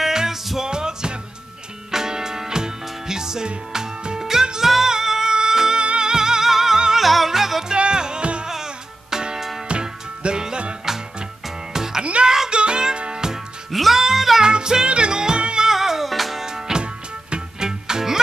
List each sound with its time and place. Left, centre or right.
0.0 s music: centre
5.8 s music: right; by 6.8 s centre
7.0 s yodeling: centre
7.6 s music: right
8.5 s music: centre
9.7 s music: right
11.7 s music: centre
12.0 s music: right
13.7 s music: centre
13.9 s music: centre
14.4 s music: right
15.7 s music: centre
16.4 s music: centre